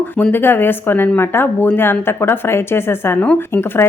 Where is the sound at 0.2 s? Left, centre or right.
Left.